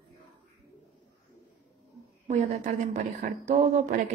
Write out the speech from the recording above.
Voy a tratar de emparejar todo para que